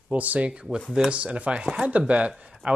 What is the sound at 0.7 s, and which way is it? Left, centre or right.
Speech, centre.